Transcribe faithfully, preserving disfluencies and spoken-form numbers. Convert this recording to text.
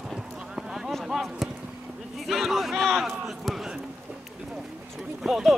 Două, două.